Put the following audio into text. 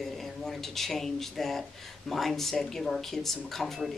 And wanted to change that mindset, give our kids some comfort.